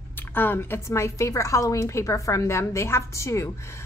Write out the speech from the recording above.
It's my favorite Halloween paper from them. They have two.